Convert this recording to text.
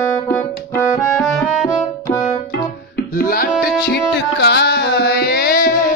लट छिटकाए।